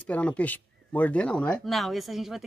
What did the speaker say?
Esperando o peixe morder, não, não é? Não, esse a gente vai ter.